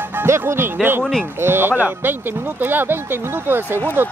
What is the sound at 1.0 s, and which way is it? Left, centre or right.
Speech, centre.